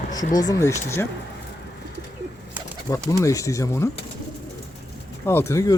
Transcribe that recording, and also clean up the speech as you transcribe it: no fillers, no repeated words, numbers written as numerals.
Şu bozumla işleyeceğim. Bak bununla işleyeceğim onu. Altını gör.